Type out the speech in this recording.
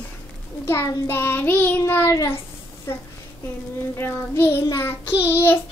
Gamberino rosso, rovina chi.